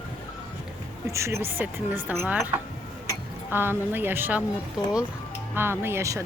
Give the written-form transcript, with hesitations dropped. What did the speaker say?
Üçlü bir setimiz de var. Anını yaşa, mutlu ol. Anı yaşa.